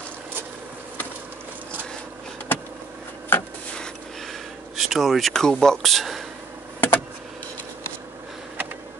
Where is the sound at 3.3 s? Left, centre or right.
Left.